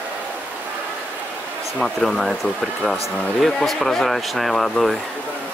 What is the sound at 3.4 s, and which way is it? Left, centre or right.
Speech, centre.